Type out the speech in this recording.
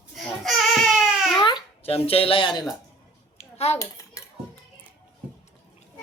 ಚಮಚ ಇಲ್ಲ, ಏನಿಲ್ಲ. ಹಾಗೆ.